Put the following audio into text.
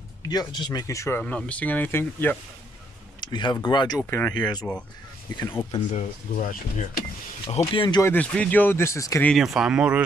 Yeah, just making sure I'm not missing anything. Yeah, we have a garage opener here as well. You can open the garage from here. I hope you enjoyed this video. This is Canadian Fine Motors.